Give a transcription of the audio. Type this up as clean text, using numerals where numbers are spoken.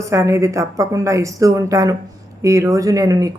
అనేది తప్పకుండా ఇస్తూ ఉంటాను. ఈరోజు నేను నీకు.